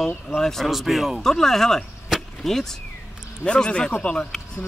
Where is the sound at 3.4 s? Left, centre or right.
Centre.